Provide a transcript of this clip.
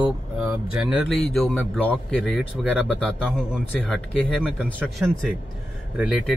Generally जो मैं block के रेट्स वगैरह बताता हूँ उनसे हटके है, मैं कंस्ट्रक्शन से रिलेटेड।